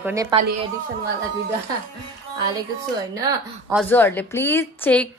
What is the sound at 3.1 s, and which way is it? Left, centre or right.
Speech, centre.